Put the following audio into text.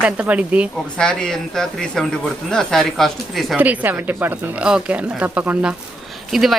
ఎంత పడిద్ది? ఒక శారీ ఎంత? 370 పడుతుంది. ఆ శారీ కాస్ట్ 370. 370 పడుతుంది. ఓకే అన్న, తప్పకుండా. ఇది.